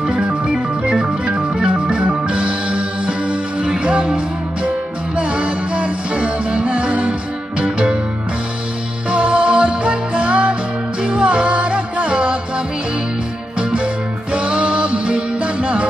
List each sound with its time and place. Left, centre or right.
0.0 s organ: right
3.6 s music: centre
9.1 s music: right
13.6 s music: right